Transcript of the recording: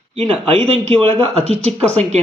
ಇನ್ನು 5 ಅಂಕಿ ಒಳಗೆ ಅತಿ ಚಿಕ್ಕ ಸಂಖ್ಯೆ.